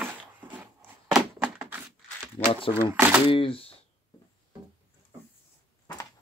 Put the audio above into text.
Lots of room for these.